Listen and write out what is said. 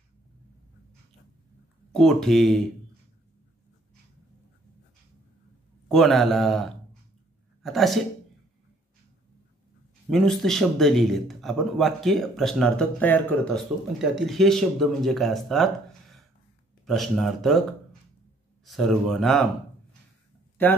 कोठे, कोणाला. आता असे मी नुसते शब्द लिहिलेत. आपण वाक्य प्रश्नार्थक तयार करत असतो, पण त्यातील हे शब्द म्हणजे काय असतात? प्रश्नार्थक सर्वनाम.